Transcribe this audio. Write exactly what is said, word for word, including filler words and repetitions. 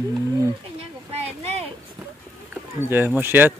Giờ mà xe.